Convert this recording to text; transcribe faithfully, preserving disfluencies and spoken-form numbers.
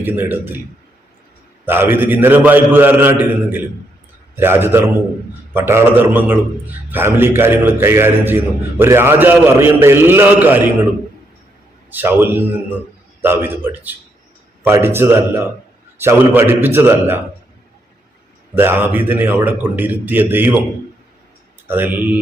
ഇടത്തിൽ ദാവീദ് കിന്നരം വായ്പുകാരനായിട്ടിരുന്നെങ്കിലും രാജധർമ്മവും പട്ടാളധർമ്മങ്ങളും ഫാമിലി കാര്യങ്ങളും കൈകാര്യം ചെയ്യുന്നു. ഒരു രാജാവ് അറിയേണ്ട എല്ലാ കാര്യങ്ങളും ശൗലിൽ നിന്ന് ദാവീദ് പഠിച്ചു. പഠിച്ചതല്ല, ശൗൽ പഠിപ്പിച്ചതല്ല, ദാവീദിനെ അവിടെ കൊണ്ടിരുത്തിയ ദൈവം അതെല്ലാം.